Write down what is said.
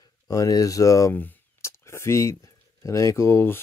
On his feet and ankles.